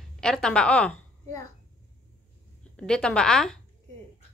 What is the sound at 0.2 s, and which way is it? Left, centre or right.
Speech, centre.